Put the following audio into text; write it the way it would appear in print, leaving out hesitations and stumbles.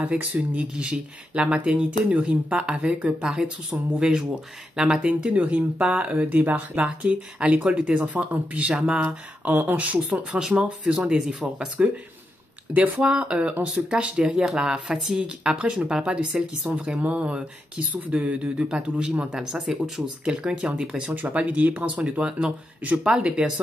Avec se négliger. La maternité ne rime pas avec paraître sous son mauvais jour. La maternité ne rime pas débarquer à l'école de tes enfants en pyjama, en chaussons. Franchement, faisons des efforts parce que des fois, on se cache derrière la fatigue. Après, je ne parle pas de celles qui sont vraiment, qui souffrent de pathologie mentale. Ça, c'est autre chose. Quelqu'un qui est en dépression, tu vas pas lui dire, prends soin de toi. Non, je parle des personnes.